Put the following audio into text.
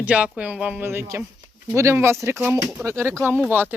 Дякуємо вам велике. Будемо вас рекламувати.